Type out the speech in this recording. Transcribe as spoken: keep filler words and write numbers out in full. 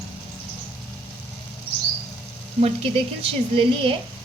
मटकी देखील शिजलेली आहे.